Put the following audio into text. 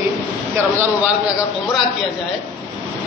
कि रमज़ान मुबारक में अगर उम्रा किया जाए।